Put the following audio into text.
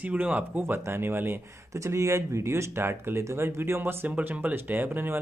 Video में आपको बताने वाले हैं। तो चलिए guys video start कर लेते हैं। गाइस वीडियो में बहुत simple simple step रहने वाले।